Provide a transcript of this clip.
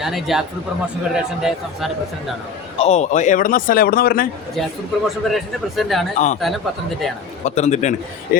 ഞാൻ Jack fruit promotion ഫെഡറേഷന്റെ സംസ്ഥാന പ്രസിഡന്റാണ്. ഓ, എവിടുന്ന സ്ഥലം, എവിടുന്ന വരണേ? Jack fruit promotion ഫെഡറേഷന്റെ പ്രസിഡന്റാണ്. സ്ഥലം പത്തനംതിട്ടയാണ്. പത്തനംതിട്ടയാണ്.